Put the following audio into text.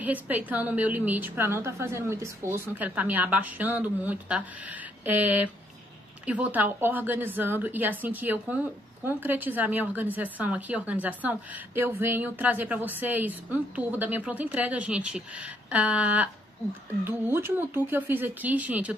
Respeitando o meu limite pra não tá fazendo muito esforço, não quero tá me abaixando muito, tá? E vou tá organizando, e assim que eu concretizar minha organização aqui, eu venho trazer pra vocês um tour da minha pronta entrega, gente. Do último tour que eu fiz aqui, gente, eu